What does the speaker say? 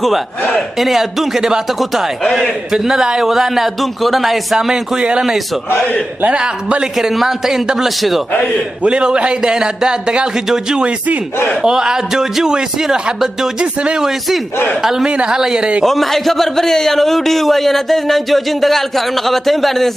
Kuba inay adduunka dhibaato ku tahay, fidnada ay wadaanna adduunka oo dhan ay saamayn ku yeelanayso, lana aqbali karin maanta in dab la shido. Weliba waxay dhaheen haddaad dagaalka joojin weysiin oo aad joojin weysiin oo xabad joojin samay weysiin, almiina hala yareey. Oo maxay ka barbaryayaan oo u dhihi waayeen haddaydnaan joojin dagaalka cunaqabatayn baan idin?